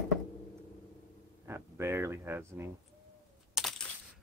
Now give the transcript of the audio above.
That barely has any.